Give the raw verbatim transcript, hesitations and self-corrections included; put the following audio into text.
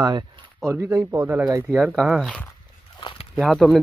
है। और भी कहीं पौधा लगाई थी यार, कहाँ है? यहाँ तो हमने।